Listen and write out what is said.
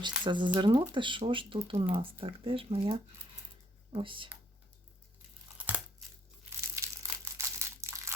Хочеться зазирнути, що ж тут у нас. Так, де ж моя? Ось.